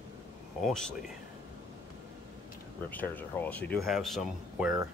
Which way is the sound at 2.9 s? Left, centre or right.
Centre.